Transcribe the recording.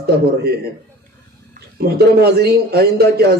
हो रहे हैं। मोहतरम हाज़िरीन, आइंदा के।